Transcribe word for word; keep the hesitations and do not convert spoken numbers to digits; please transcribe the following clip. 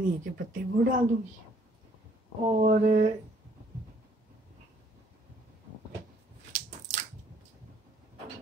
के पत्ते वो डाल दूँगी। और।